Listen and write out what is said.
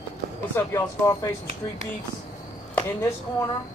What's up, y'all? Scarface from Street Beefs. In this corner,